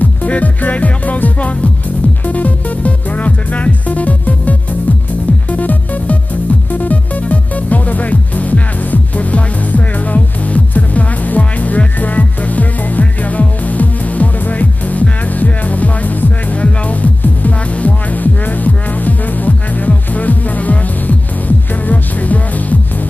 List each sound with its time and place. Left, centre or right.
0.0 s music: left